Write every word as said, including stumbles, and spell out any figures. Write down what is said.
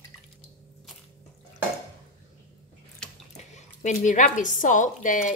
When we rub with salt, there